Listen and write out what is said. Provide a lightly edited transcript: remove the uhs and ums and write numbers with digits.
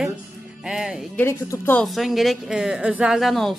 Gerek YouTube'da olsun, gerek özelden olsun.